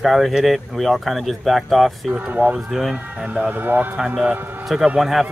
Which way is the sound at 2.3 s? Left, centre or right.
Right.